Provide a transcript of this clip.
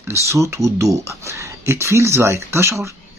للصوت والضوء. It feels like تشعر.